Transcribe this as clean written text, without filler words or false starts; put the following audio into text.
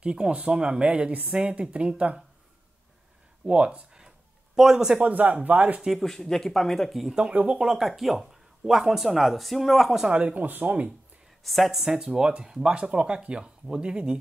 Que consome uma média de 130 watts. Você pode usar vários tipos de equipamento aqui. Então eu vou colocar aqui, ó, o ar-condicionado. Se o meu ar-condicionado ele consome 700 watts, basta eu colocar aqui, ó. Vou dividir.